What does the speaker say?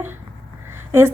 Es